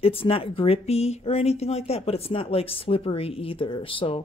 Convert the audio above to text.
It's not grippy or anything like that, but it's not like slippery either. So